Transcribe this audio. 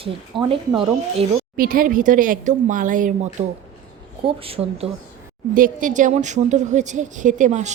অনেক নরম এবং পিঠার ভিতরে একদম মালাইয়ের মতো, খুব সুন্দর। দেখতে যেমন সুন্দর হয়েছে, খেতে।